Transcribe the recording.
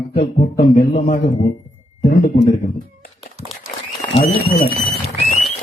மக்கள் கூட்டம் வெள்ளமாக திரண்டு கொண்டிருக்கிறது. அதே போல.